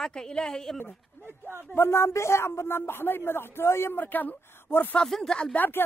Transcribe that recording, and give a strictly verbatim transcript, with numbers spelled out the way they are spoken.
Ilaahay. Banaanbixi aan banaanbaxnay madaxtooye markaan warfaafinta albaabkeeda.